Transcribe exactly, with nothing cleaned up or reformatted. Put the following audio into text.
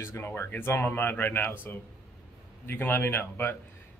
Is gonna work. It's on my mind right now, so you can let me know. But